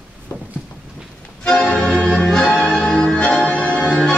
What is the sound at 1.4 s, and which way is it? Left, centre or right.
Music, centre.